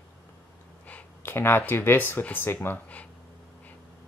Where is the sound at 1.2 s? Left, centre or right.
Left.